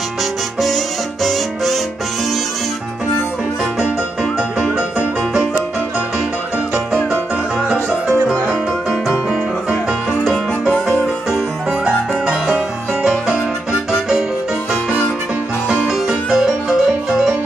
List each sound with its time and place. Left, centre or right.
0.2 s music: centre
4.2 s music: centre
7.6 s music: right
9.3 s music: centre
12.3 s music: centre
15.7 s music: centre